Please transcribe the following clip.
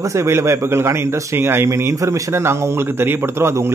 இலவச வேலை வாய்ப்புகளுக்கான இன்ட்ரெஸ்டிங் இன்ஃபர்மேஷனை நாங்கள் உங்களுக்கு தெரியப்படுத்துகிறோம். அது உங்களுக்கு.